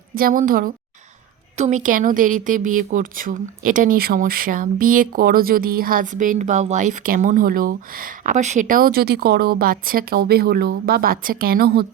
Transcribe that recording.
যেমন ধরো, তুমি কেন দেরিতে বিয়ে করছো, এটা নিয়ে সমস্যা। বিয়ে করো যদি, হাজবেন্ড বা ওয়াইফ কেমন হলো, আবার সেটাও যদি করো, বাচ্চা কবে হলো বা বাচ্চা কেন।